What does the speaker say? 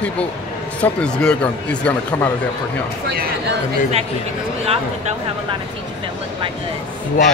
People, something's good is going to come out of that for him. Yeah, exactly, because we often don't have a lot of teachers that look like us. Right.